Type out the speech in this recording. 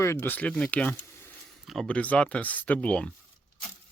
Дослідники обрізати стеблом.